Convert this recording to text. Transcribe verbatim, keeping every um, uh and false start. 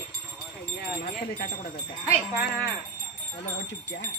மரத்துல கட்டக்கூடாது அத்தை. பாரா. எல்லாம் ஒடிச்சுப்பிட்டியா?